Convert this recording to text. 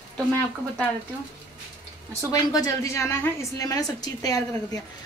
तो मैं आपको बता देती हूँ, सुबह इनको जल्दी जाना है इसलिए मैंने सब चीज़ तैयार कर रख दिया।